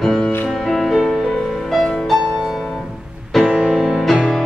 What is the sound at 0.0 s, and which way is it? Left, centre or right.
Music, centre.